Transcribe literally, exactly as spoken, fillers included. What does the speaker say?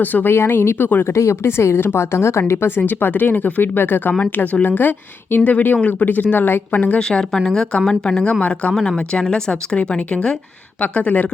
சுவையான இனிப்பு கொழுக்கட்டை எப்படி செய்கிறதுன்னு பார்த்தாங்க. கண்டிப்பாக செஞ்சு பார்த்துட்டு எனக்கு ஃபீட்பேக்கை கமெண்ட்டில் சொல்லுங்கள். இந்த வீடியோ உங்களுக்கு பிடிச்சிருந்தால் லைக் பண்ணுங்கள், ஷேர் பண்ணுங்கள், கமெண்ட் பண்ணுங்கள். மறக்காமல் நம்ம சேனலை சப்ஸ்கிரைப் பண்ணிக்கோங்க. பக்கத்தில் இருக்க.